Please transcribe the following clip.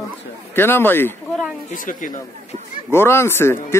क्या नाम भाई? इसका क्या नाम? गौरांश।